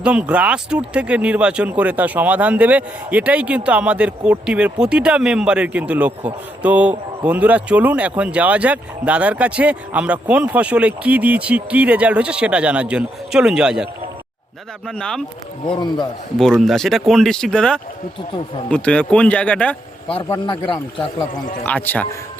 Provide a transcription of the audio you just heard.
একদম গ্রাসরুট থেকে নির্বাচন করে তার সমাধান দেবে। এটাই কিন্তু আমাদের কোর টিমের প্রতিটা মেম্বারের কিন্তু লক্ষ্য। তো বন্ধুরা, চলুন এখন যাওয়া যাক দাদার কাছে, আমরা কোন ফসলে কি দিয়েছি, কি রেজাল্ট হয়েছে সেটা জানার জন্য। চলুন যাওয়া যাক। দাদা, আপনার নাম? বরুণ দাস। বরুণ দাস। এটা কোন ডিস্ট্রিক্ট দাদা? উত্তর 24 উত্তর। কোন জায়গাটা? পারপান্না গ্রাম, চাকলা পঞ্চায়েত। আচ্ছা।